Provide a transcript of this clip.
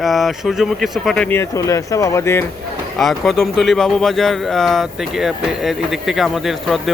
সূর্যমুখী সোফাটা নিয়ে চলে আসলাম আমাদের কদমতলী বাবুবাজার থেকে, এদিক থেকে আমাদের শ্রদ্ধেয়।